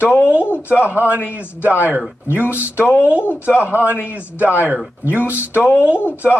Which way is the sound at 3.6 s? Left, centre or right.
Right.